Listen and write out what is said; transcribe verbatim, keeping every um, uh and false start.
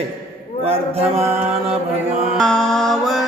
वर्धमान भगवान.